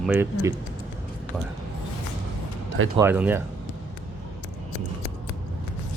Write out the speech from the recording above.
ไม่ปิด ไป ท้ายทอยตรงเนี้ย